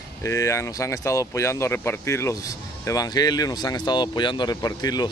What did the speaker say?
Nos han estado apoyando a repartir los evangelios, nos han estado apoyando a repartir los